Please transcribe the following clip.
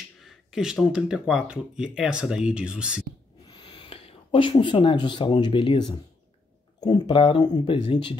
Questão 34, e essa daí diz o seguinte. Os funcionários do salão de beleza compraram um presente.